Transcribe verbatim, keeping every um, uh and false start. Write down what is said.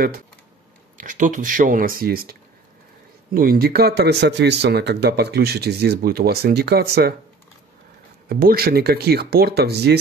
Что тут еще у нас есть? Ну, индикаторы, соответственно, когда подключите, здесь будет у вас индикация. Больше никаких портов здесь.